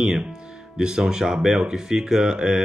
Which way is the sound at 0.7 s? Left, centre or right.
Centre.